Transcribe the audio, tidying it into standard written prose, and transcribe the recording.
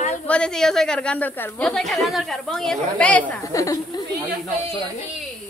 Vos decís, yo estoy cargando el carbón. Yo estoy cargando el carbón y eso pesa. Sí, yo estoy aquí.